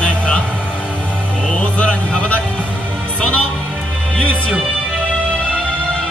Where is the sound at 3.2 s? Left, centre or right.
Left.